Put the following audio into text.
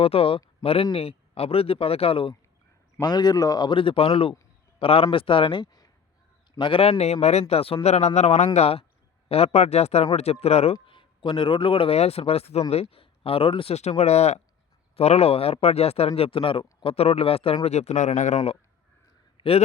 తో మరిన్ని అభివృద్ధి పథకాలు, మంగళగిరిలో అభివృద్ధి పనులు ప్రారంభిస్తారని, నగరాన్ని మరింత సుందర నందనవనంగా ఏర్పాటు చేస్తారని కూడా చెప్తున్నారు. కొన్ని రోడ్లు కూడా వేయాల్సిన పరిస్థితి ఉంది. ఆ రోడ్ల సిస్టమ్ కూడా త్వరలో ఏర్పాటు చేస్తారని చెప్తున్నారు. కొత్త రోడ్లు వేస్తారని కూడా చెప్తున్నారు నగరంలో.